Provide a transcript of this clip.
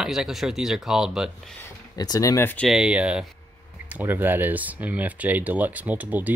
Not exactly sure what these are called, but it's an MFJ, whatever that is, MFJ Deluxe Multiple